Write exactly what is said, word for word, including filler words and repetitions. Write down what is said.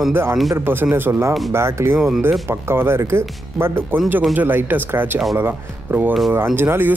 வந்து hundred percentage சொல்லலாம். பேக்லேயும் வந்து பக்காவாக தான் இருக்குது. பட் கொஞ்சம் கொஞ்சம் லைட்டாக ஸ்க்ராட்ச், அவ்வளோதான். ஒரு ஒரு அஞ்சு நாள் யூஸ்.